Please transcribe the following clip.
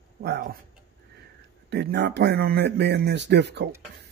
Wow. Did not plan on that being this difficult.